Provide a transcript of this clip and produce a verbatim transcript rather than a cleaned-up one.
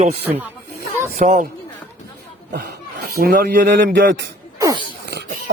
Olsun. Sağ ol. Bunları yenelim det.